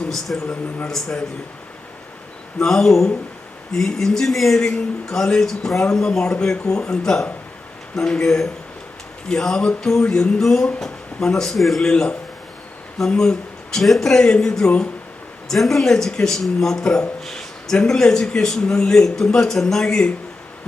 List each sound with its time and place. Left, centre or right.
0.1 s a man's voice: centre
2.6 s a man's voice: centre
11.8 s a man's voice: centre
15.4 s a man's voice: centre
17.2 s a sound: centre
17.8 s a man's voice: centre